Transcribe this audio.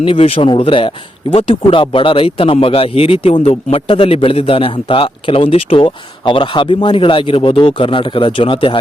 ಸನ್ನಿವೇಶ ನೋಡಿದ್ರೆ ಇವತ್ತು ಕೂಡ ಬಡ ರೈತನ ಮಗ ಈ ರೀತಿ ಒಂದು ಮಟ್ಟದಲ್ಲಿ ಬೆಳೆದಿದ್ದಾನೆ ಅಂತ ಕೆಲವೊಂದಿಷ್ಟು ಅವರ ಅಭಿಮಾನಿಗಳಾಗಿರ್ಬೋದು, ಕರ್ನಾಟಕದ ಜನತೆ.